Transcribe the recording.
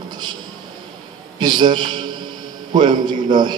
Bizler bu emri ilahi.